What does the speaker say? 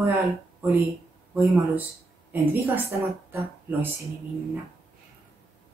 Pojal oli võimalus end vigastamata lossini minna.